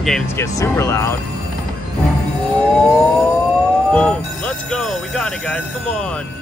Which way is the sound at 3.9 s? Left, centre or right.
Centre.